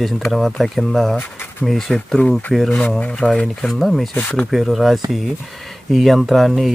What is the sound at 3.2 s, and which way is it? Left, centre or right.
Speech, centre.